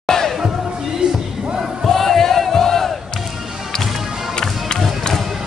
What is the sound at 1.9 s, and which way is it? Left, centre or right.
Battle cry, centre.